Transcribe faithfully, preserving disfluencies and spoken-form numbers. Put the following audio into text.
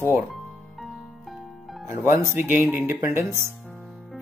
Four. And once we gained independence,